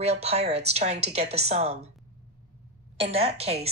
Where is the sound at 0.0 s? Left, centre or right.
Right.